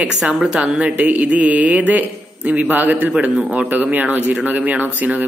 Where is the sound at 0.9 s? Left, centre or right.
Right.